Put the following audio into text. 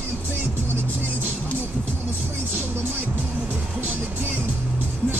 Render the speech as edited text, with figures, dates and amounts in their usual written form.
Thing gonna change. I'ma perform a strange show the mic warmer on the game. Now.